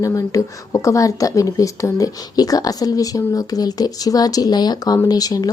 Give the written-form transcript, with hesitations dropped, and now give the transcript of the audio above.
అంటూ ఒక వార్త వినిపిస్తుంది. ఇక అసలు విషయంలోకి వెళ్తే శివాజీ లయ కాంబినేషన్లో.